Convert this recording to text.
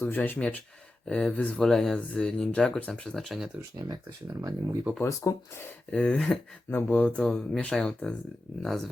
Wziąć miecz wyzwolenia z Ninjago, czy tam przeznaczenia, to już nie wiem, jak to się normalnie mówi po polsku. No bo to mieszają te nazwy.